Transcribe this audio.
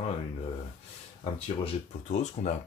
Un petit rejet de poteau, ce qu'on a.